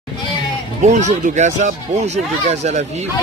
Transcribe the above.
Bonjour de Gaza, bonjour de Gaza la vie.